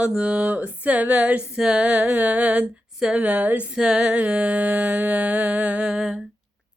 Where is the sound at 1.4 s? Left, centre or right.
Centre.